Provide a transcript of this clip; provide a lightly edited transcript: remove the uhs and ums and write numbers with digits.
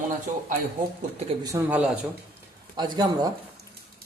কেমন আছো? I hope প্রত্যেকে ভীষণ ভালো আছো। আজকে আমরা